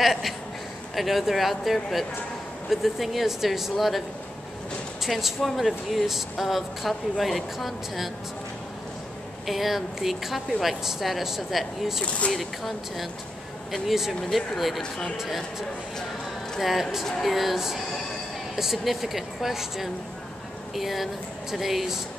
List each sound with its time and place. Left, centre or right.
0.0 s speech: centre
5.0 s speech: centre
9.5 s speech: centre
16.5 s speech: centre